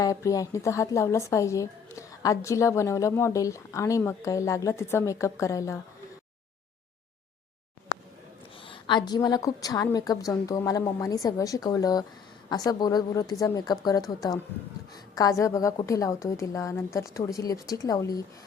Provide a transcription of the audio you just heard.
काय, प्रियांशनी तर हात लावलाच पाहिजे. आजीला बनवलं मॉडेल आणि मग काय, लागला तिचा मेकअप करायला. आजी, मला खूप छान मेकअप जमतो, मला मम्मानी सगळं शिकवलं, असं बोलत बोलत तिचा मेकअप करत होता. काजळ बघा कुठे लावतोय तिला. नंतर थोडीशी लिपस्टिक लावली.